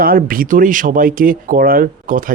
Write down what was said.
তার ভিতরেই সবাইকে করার কথা।